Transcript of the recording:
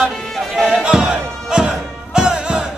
かけ。おいおいおいおい。